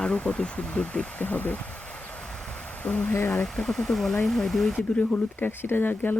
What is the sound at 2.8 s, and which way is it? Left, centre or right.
Speech, left.